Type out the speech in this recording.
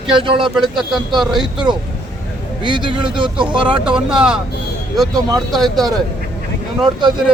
ಮೆಕ್ಕೆಜೋಳ ಬೆಳೀತಕ್ಕಂಥ ರೈತರು ಬೀದಿಗಿಳಿದು ಇವತ್ತು ಹೋರಾಟವನ್ನ ಇವತ್ತು ಮಾಡ್ತಾ ಇದ್ದಾರೆ. ನೀವು ನೋಡ್ತಾ ಇದ್ದೀರಿ.